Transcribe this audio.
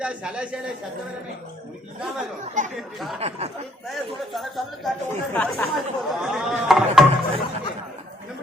சல சல சத்தம் வருமே. உனக்கு என்ன வரும்? சொல்ல சொல்ல சொல்ல காட்ட.